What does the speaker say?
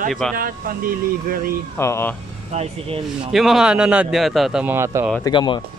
Diba? Lahat pang delivery. Oo. Tricycle, no? Yung mga ano na ito, mga to, oh. Tiga mo.